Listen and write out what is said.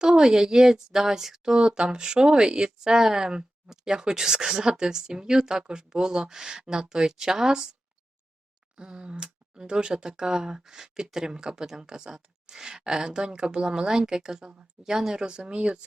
Хто яєць дасть, хто там що, і це, я хочу сказати, в сім'ю також було на той час дуже така підтримка, будемо казати. Донька була маленька і казала: "Я не розумію.